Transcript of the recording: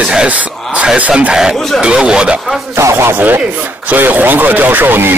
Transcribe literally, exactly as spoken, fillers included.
才四才三台德国的大画幅，所以黄鹤教授你。